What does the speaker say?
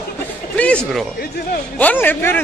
Please bro, one appearance.